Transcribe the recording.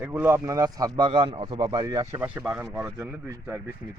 এগুলো আপনারা ছাদ বাগান অথবা বাড়ির আশেপাশে বাগান করার জন্য 2-4 পিস নিতে।